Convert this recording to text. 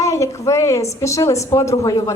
Як ви спішили з подругою в